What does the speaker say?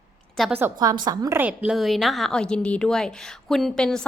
จะประสบความสำเร็จเลยนะคะอ๋อยินดีด้วย คุณเป็น